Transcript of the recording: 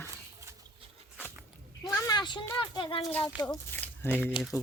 মামা, সুন্দর একটা গান গাও তো। এই যে।